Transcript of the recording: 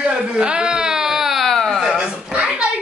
It's a prank.